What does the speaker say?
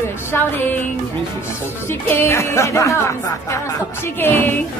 Shouting, shaking, I don't know, cannot stop shaking.